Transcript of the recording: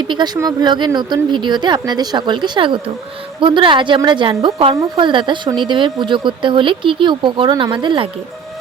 দীপিকা সোমা ভ্লগের নতুন ভিডিওতে আপনাদের সকলকে স্বাগত। বন্ধুরা, আজ আমরা জানব কর্মফলদাতা শনিদেবের পুজো করতে হলে কি কি উপকরণ আমাদের লাগে।